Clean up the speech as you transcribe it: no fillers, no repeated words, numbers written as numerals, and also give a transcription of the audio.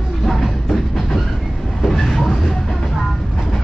お降りの際は。